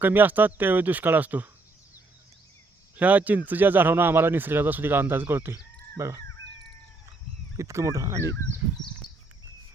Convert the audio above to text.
कमी असतात त्यावेळी दुष्काळ असतो. ह्या चिंचेच्या झाडावरून आम्हाला निसर्गाचा सुद्धा अंदाज कळतोय. बघा, इतकं मोठं आणि.